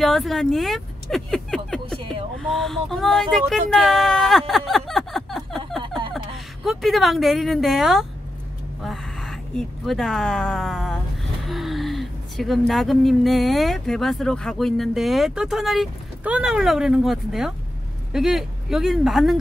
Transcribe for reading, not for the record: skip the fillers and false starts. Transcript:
승아님. 벚꽃이에요. 어머 어머. 어머, 이제 끝나. 꽃비도 막 내리는데요. 와, 이쁘다. 지금 나금님네 배밭으로 가고 있는데 또 터널이 또 나오려고 그러는 것 같은데요. 여긴 맞는.